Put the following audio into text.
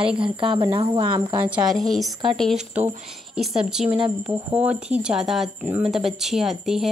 हमारे घर का बना हुआ आम का अचार है, इसका टेस्ट तो इस सब्जी में ना बहुत ही ज़्यादा मतलब अच्छी आती है।